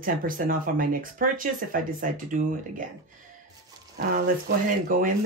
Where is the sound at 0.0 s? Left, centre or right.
Right.